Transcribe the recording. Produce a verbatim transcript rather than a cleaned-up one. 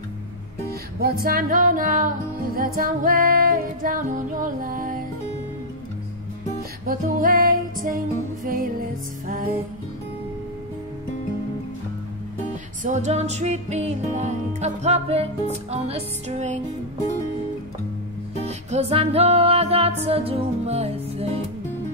But I know now that I'm way down on your lines. But the waiting feel is fine. So don't treat me like a puppet on a string, 'cause I know I got to do my thing.